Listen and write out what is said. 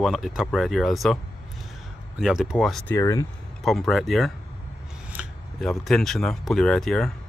One at the top right here also. And you have the power steering pump right there. You have a tensioner pulley right here.